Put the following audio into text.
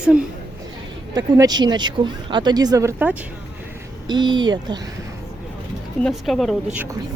Таку начиночку, а тоді завертати і на сковородочку.